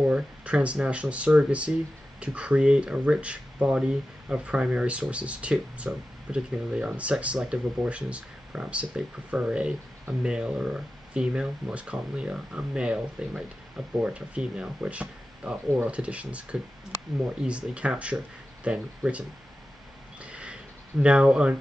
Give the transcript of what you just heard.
Or transnational surrogacy to create a rich body of primary sources too. So particularly on sex-selective abortions, perhaps if they prefer a male or a female, most commonly a male, they might abort a female, which oral traditions could more easily capture than written. Now,